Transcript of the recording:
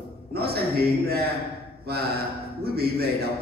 Nó sẽ hiện ra và quý vị về đọc.